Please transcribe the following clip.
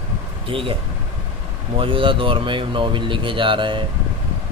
ठीक है, मौजूदा दौर में भी नावल लिखे जा रहे हैं।